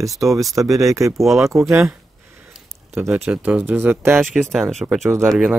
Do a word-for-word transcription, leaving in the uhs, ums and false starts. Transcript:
Tai stovi stabiliai kaip uola kokia. Tada čia tos dvi zateškės, ten iš apačios dar viena.